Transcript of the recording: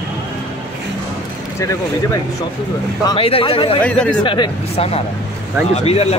पीछे देखो विजय भाई, शॉप तो भाई इधर इधर इधर इधर सामने आ रहा है। Thank you. अभी इधर।